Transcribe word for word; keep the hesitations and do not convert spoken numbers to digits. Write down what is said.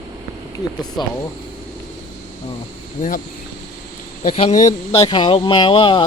กีบตะเสา อ๋ออันนี้ครับ แต่คันนี้ได้ข่าวมาว่า